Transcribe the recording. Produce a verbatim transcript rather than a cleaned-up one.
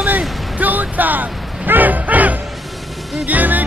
Me two times. Give me.